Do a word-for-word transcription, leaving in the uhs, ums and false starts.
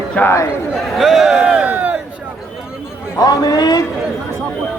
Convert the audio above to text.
চাই। আওয়ামী লীগ।